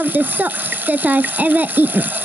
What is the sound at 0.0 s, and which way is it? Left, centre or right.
Speech, right.